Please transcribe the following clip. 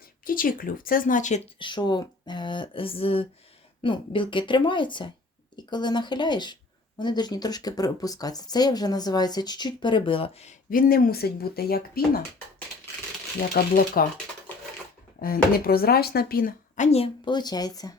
Птичий клюв. Це значить, що ну, білки тримаються, і коли нахиляєш, вони повинні трошки пропускатися. Це я вже, називається, чуть-чуть перебила. Він не мусить бути як піна, як облака, непрозрачна піна. А ні, виходить.